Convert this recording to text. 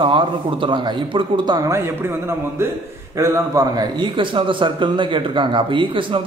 ஆர்னு கொடுத்துட்றாங்க. இப்படி கொடுத்தாங்கன்னா எப்படி வந்து நம்ம வந்து எழுதலாம்னு பாருங்க. Equation of the சர்க்கிள்னு கேட்டிருக்காங்க. அப்போ ஈக்குவேஷன் ஆஃப்